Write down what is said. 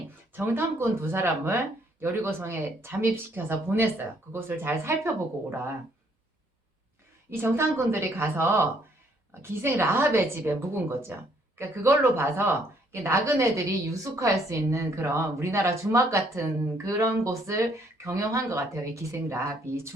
정탐꾼 두 사람을 여리고성에 잠입시켜서 보냈어요. 그곳을 잘 살펴보고 오라. 이 정탐꾼들이 가서 기생 라합의 집에 묵은 거죠. 그러니까 그걸로 봐서 나그네들이 유숙할 수 있는 그런 우리나라 주막 같은 그런 곳을 경영한 것 같아요. 이 기생 라합이.